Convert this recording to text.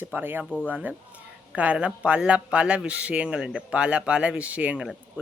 പറയാൻ പോവുകയാണ്. കാരണം പല പല വിഷയങ്ങളുണ്ട്, പല പല വിഷയങ്ങൾ.